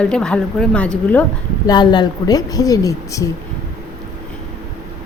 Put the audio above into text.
ভালো করে মাছগুলো লাল লাল করে ভেজে নিচ্ছি।